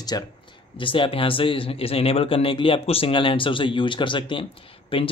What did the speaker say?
जिसे आप यहाँ से इसे इनेबल करने के लिए आपको सिंगल हैंड से उसे यूज कर सकते हैं।